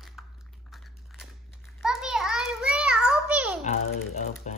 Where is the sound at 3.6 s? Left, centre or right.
Centre.